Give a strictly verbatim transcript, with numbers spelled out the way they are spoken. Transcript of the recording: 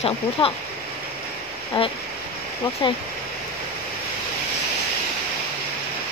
Trạng Phú Thọ. Đấy, bác xem.